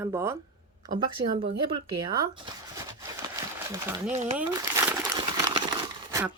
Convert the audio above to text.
한번 언박싱 한번 해볼게요. 우선은.